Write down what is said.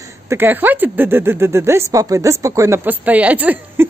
Такая, хватит, да-да-да-да-да, с папой, да, спокойно постоять.